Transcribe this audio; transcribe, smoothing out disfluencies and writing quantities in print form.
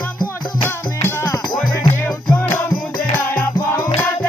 मोजुआ मेरा। ओए देव छोड़ा मुझे आया पाहुना।